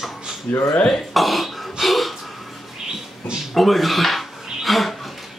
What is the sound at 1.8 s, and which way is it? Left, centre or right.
Gasp, centre.